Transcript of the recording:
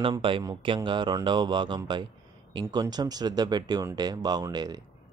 ముఖ్యంగా రెండవ భాగంపై ఇంకొంచెం శ్రద్ధ పెట్టి ఉంటే బాగుండేది.